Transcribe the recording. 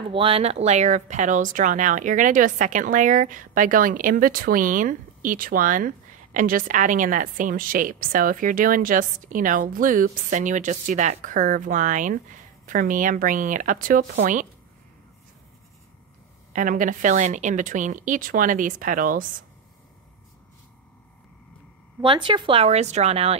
One layer of petals drawn out. You're going to do a second layer by going in between each one and just adding in that same shape. So if you're doing just, loops, then you would just do that curved line. For me, I'm bringing it up to a point, and I'm going to fill in in between each one of these petals. Once your flower is drawn out,